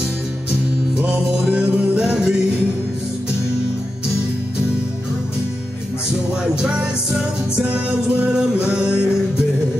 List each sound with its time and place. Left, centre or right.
1.5 s music: centre
6.4 s music: centre